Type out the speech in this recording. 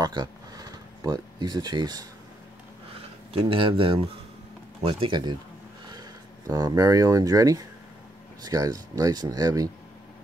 But he's a chase. Didn't have them. Well, I think I did. Mario Andretti. This guy's nice and heavy.